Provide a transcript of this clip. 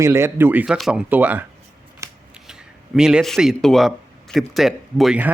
มี red อยู่อีกสัก2ตัวอ่ะ มี red 4ตัว17บวกอีก